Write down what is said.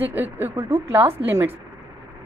Equal to class limits.